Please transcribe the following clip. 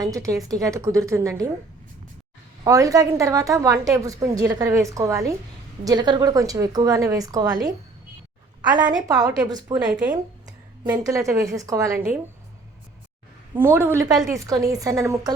మంచి టేస్టీగా అయితే కుదురుతుందండి. ఆయిల్ కాగిన తర్వాత 1 టేబుల్ స్పూన్ జీలకర్ర వేసుకోవాలి. జీలకర్ర కూడా కొంచెం ఎక్కువగానే వేసుకోవాలి. అలానే పావు టేబుల్ స్పూన్ అయితే మెంతులు అయితే వేసేసుకోవాలండి. 3 ఉల్లిపాయలు తీసుకొని సన్నని ముక్కలు.